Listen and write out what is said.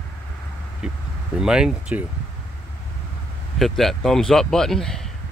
Remind to hit that thumbs up button.